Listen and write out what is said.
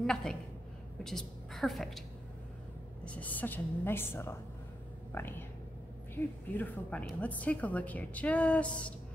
Nothing, which is perfect. This is such a nice little bunny. Very beautiful bunny. Let's take a look here. Just